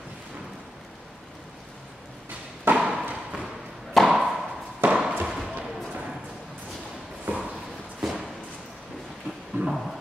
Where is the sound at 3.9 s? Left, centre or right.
Centre.